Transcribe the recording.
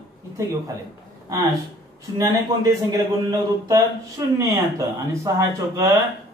इथे घेऊ खाली. हा, शून्याने कोणत्याही संख्येला गुणलं उत्तर शून्य येतं आणि 6 चौक.